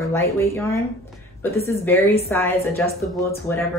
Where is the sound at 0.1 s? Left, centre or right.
Centre.